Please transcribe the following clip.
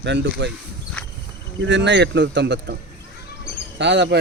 ரெண்டு பை. இது என்ன 850 தான். சாதா பை.